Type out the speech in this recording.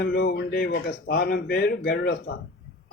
ఉండే ఒక స్థానం పేరు గరుడ స్థానం.